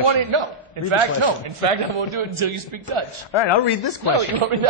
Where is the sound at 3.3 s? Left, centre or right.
Left.